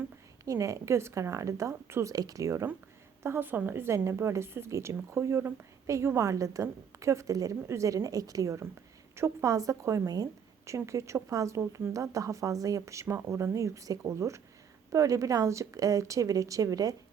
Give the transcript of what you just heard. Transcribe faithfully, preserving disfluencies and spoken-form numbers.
Yine göz kararı da tuz ekliyorum. Daha sonra üzerine böyle süzgecimi koyuyorum ve yuvarladığım köftelerimi üzerine ekliyorum. Çok fazla koymayın. Çünkü çok fazla olduğunda daha fazla yapışma oranı yüksek olur. Böyle birazcık çevire çevire.